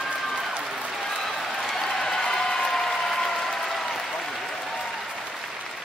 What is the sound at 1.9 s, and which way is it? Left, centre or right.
Applause, centre.